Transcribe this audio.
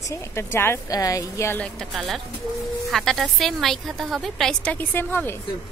একটা dark yellow একটা colour, হাতাটা সেম মাইক হাতা হবে। প্রাইসটা কি সেম হবে?